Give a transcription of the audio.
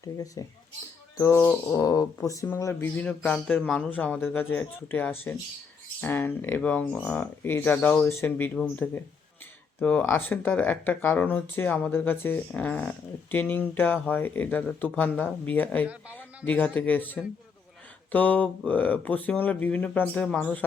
ঠিক আছে। তো পশ্চিমবাংলার বিভিন্ন প্রান্তের মানুষ আমাদের কাছে ছুটে আসেন এবং এই দাদাও এসেছেন বীরভূম থেকে। তো আসেন, তার একটা কারণ হচ্ছে আমাদের কাছে ট্রেনিংটা হয়। এই দাদা তুফানদা দীঘা থেকে এসছেন। তো পশ্চিমবাংলার বিভিন্ন প্রান্তের মানুষ।